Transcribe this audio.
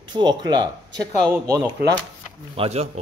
2 o'clock, check out 1 o'clock? 맞아?